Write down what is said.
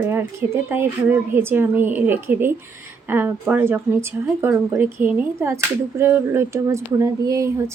আর খেতে, তাই এভাবে ভেজে আমি রেখে দিই, পরে যখন ইচ্ছা হয় গরম করে খেয়ে নিই। তো আজকে দুপুরে লইট্টা মাছ ভুনা দিয়েই হচ্ছে।